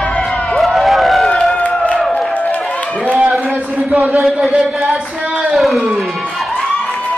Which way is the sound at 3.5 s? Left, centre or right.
Right.